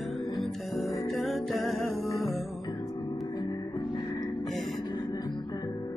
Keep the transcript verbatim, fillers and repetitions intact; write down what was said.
Da, da, da, oh. Yeah.